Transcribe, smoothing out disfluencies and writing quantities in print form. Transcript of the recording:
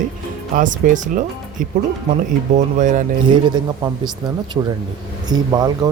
ఆ స్పేస్లో ఇప్పుడు మనం ఈ బోన్ వైర్ అనేది ఏ విధంగా పంపిస్తున్నానో చూడండి. ఈ బాల్ గౌన్.